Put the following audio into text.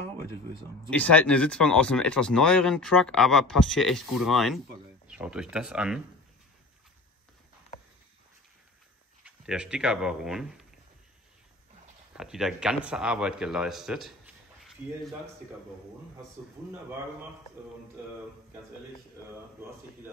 Gearbeitet, würde ich sagen. Super. Ist halt eine Sitzbank aus einem etwas neueren Truck, aber passt hier echt gut rein. Supergeil. Schaut euch das an. Der Stickerbaron hat wieder ganze Arbeit geleistet. Vielen Dank, Stickerbaron. Hast du wunderbar gemacht und ganz ehrlich, du hast dich wieder